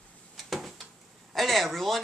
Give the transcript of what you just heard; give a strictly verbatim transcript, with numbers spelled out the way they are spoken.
Hello everyone.